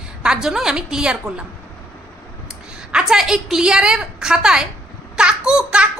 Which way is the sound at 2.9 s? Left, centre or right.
Centre.